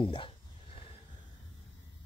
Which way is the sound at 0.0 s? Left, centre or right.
Left.